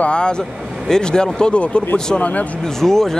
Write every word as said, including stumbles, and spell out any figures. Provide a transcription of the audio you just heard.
A ASA. Eles deram todo, todo o posicionamento de bizus, né?